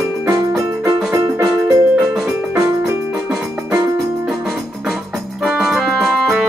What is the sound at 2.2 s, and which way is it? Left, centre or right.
Music, right.